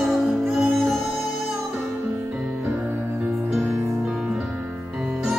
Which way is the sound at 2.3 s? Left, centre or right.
Centre.